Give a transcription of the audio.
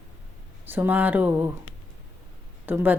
ಸುಮಾರು ತುಂಬ.